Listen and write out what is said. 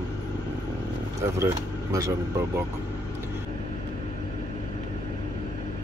Every measurable block.